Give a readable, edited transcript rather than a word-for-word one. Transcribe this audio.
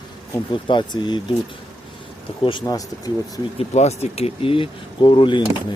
Комплектації йдуть також у нас такі от світлі пластики і ковролінзний.